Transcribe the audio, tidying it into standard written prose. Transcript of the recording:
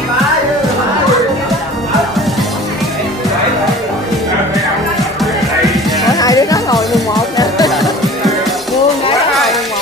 Ủa, hai đứa nó ngồi mùng 1 nè. Hai đứa ngồi mùng 1.